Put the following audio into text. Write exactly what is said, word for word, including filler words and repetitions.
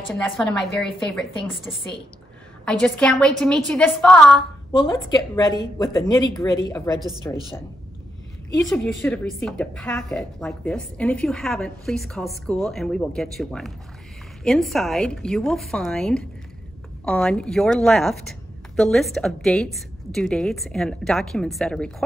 And that's one of my very favorite things to see. I just can't wait to meet you this fall. Well, let's get ready with the nitty-gritty of registration. Each of you should have received a packet like this, and if you haven't, please call school and we will get you one. Inside, you will find on your left the list of dates, due dates, and documents that are required.